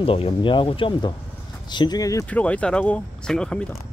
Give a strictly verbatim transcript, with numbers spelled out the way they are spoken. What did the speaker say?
더 염려하고 좀 더 신중해질 필요가 있다라고 생각합니다.